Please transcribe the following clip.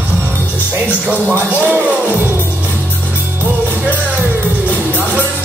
The Saints go marching. Okay.